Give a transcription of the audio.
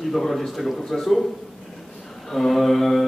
I dobrodziejstw tego procesu.